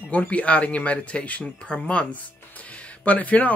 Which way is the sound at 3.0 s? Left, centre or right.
Left.